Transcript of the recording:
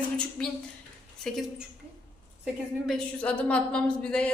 8.500 bin, 8.500 bin, 8500 adım atmamız bize.